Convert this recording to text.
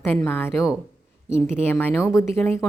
ഭക്തന്മാരോ ഇന്ദ്രിയ മനോബുദ്ധികളെ.